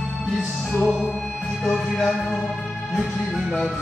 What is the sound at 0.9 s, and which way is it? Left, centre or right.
Music, centre.